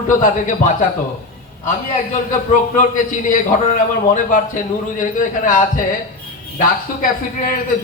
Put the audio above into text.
তাদেরকে বাঁচাতো। আমি একজনকে প্রক্টরকে চিনি, এই ঘটনাটা আমার মনে পড়ছে, নুরু যেহেতু এখানে আছে, ডাকসু ক্যাফেটেরিয়াতে।